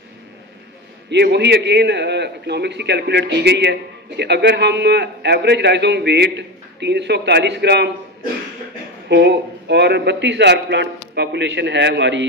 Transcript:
ये वही again economics ही calculate की गई है कि अगर हम average rhizome wait 341 ग्राम हो और 32,000 प्लांट पॉपुलेशन है हमारी।